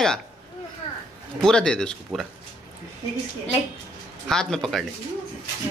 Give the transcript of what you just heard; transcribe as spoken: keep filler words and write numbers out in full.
पूरा दे दे उसको, पूरा ले। हाथ में पकड़ ले।